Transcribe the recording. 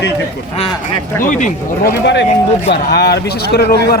হ্যাঁ, দুই দিন, রবিবার এবং বুধবার। আর বিশেষ করে রবিবার।